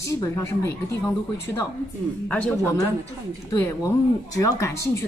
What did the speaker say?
基本上是每个地方都会去到。而且我们只要感兴趣。